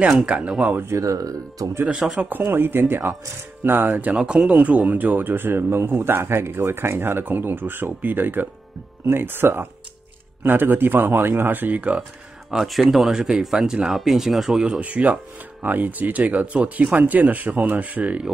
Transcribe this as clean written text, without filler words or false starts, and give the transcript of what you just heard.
量感的话，我觉得总觉得稍稍空了一点点啊。那讲到空洞处，我们就是门户大开，给各位看一下它的空洞处，手臂的一个内侧啊。那这个地方的话呢，因为它是一个拳头呢是可以翻进来啊，变形的时候有所需要啊，以及这个做替换件的时候呢是有。